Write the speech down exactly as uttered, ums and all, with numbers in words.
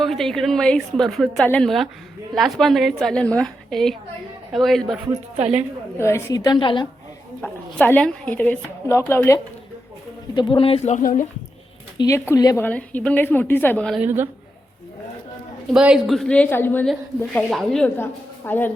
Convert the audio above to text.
बघ इथे इकडून म्हैस भरपूर चालल्यान बघा, लास्ट पर्यंत काही चालल्यान बघा. ए हे बघा, भरपूर चालल्यान. इथं चालल्या चालल्यान. इथं काही लॉक लावले, इथं पूर्ण काहीच लॉक लावले. ही एक खुल्ली आहे बघायला, ही पण काहीच मोठीच आहे बघायला गेलं तर. बघा, इथं घुसले चालीमध्ये, काही लावली होता आल्या.